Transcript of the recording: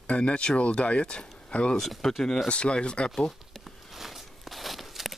A natural diet. I will put in a slice of apple.